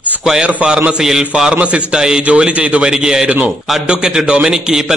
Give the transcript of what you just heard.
Square ഫാർമസിയിൽ ഫാർമസിസ്റ്റായി ജോലി ചെയ്തു വരികയായിരുന്നു അഡ്വക്കേറ്റ് ഡൊമിനിക് ഈപ്പൻ.